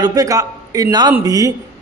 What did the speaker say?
रुपए का इनाम भी।